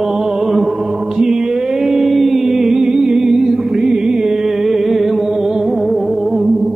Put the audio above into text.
Σωτήρ ημών.